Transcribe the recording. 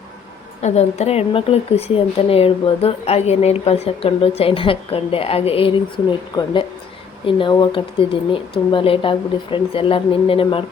ಅದೊಂಥರ ಹೆಣ್ಮಕ್ಳಿಗೆ ಖುಷಿ ಅಂತಲೇ ಹೇಳ್ಬೋದು. ಹಾಗೆ ನೇಲ್ ಪಾಲಿಶ್ ಹಾಕ್ಕೊಂಡು, ಚೈನ್ ಹಾಕ್ಕೊಂಡೆ, ಹಾಗೆ ಇಯರಿಂಗ್ಸೂ ಇಟ್ಕೊಂಡೆ. ಇನ್ನು ಹೂವು ಕಟ್ತಿದ್ದೀನಿ. ತುಂಬ ಲೇಟ್ ಆಗಿಬಿಟ್ಟಿದೆ ಫ್ರೆಂಡ್ಸ್, ಎಲ್ಲರೂ ನಿನ್ನೆನೇ.